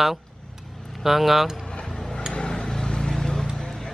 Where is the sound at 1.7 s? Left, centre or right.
Left.